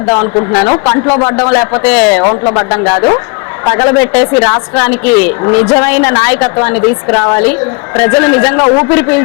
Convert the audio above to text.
అనుకుంటున్నాను. కంట్లో పడ్డం లేకపోతే ఒంట్లో పడ్డం కాదు, తగలబెట్టేసి రాష్ట్రానికి నిజమైన నాయకత్వాన్ని తీసుకురావాలి. ప్రజలు నిజంగా ఊపిరి.